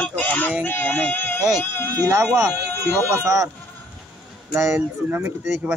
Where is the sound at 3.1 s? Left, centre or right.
Right.